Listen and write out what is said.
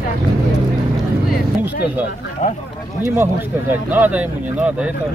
Могу сказать. А? Не могу сказать, надо ему, не надо. Это.